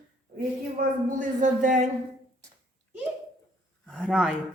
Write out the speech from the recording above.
які у вас були за день, і граєте.